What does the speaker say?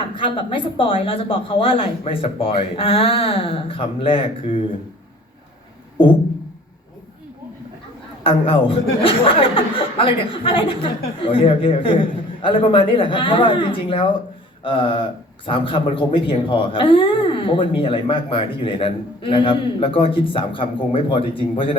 ามคำแบบไม่ spoil เราจะบอกเขาว่าอะไร ไม่ spoil อ่า คำแรกคือ อุกอังเอา อะไรเนี่ย อะไรนะ โอเค โอเค โอเค อะไรประมาณนี้แหละครับ เพราะว่าจริง ๆ แล้วสามคำมันคงไม่เพียงพอครับ เพราะมันมีอะไรมากมายที่อยู่ในนั้นนะครับ แล้วก็คิดสามคำคงไม่พอจริงๆ เพราะฉะนั้น